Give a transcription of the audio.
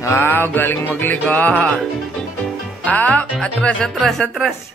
Wow, galing magliko. Ah, atras, atras, atras.